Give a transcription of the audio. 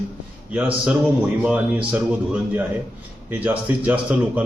या सर्व मोहिमा आणि सर्व धोरण जे आहे हे जास्तीत जास्त लोकांना.